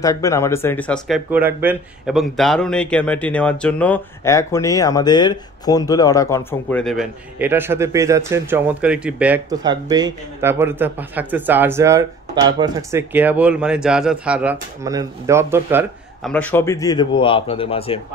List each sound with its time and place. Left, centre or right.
0.0 s speech: centre
16.3 s speech: centre; by 18.0 s left